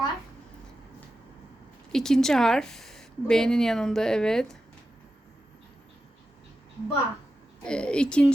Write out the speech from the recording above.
İkinci harf B'nin yanında, evet. Ba. İkinci.